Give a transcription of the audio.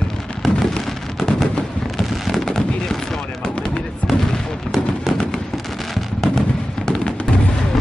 In direzione, ma una direzione dei fuochi.